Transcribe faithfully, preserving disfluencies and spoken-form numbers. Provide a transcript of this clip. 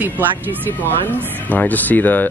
See black? Do you see blondes? I just see the